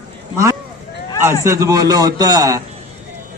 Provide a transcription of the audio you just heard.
असंच बोल होता.